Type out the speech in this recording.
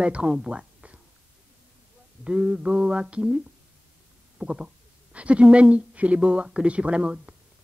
Mettre en boîte. Deux boas qui muent? Pourquoi pas? C'est une manie chez les boas que de suivre la mode.